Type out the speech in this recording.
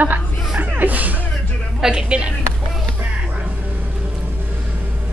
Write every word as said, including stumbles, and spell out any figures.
Okay, good night.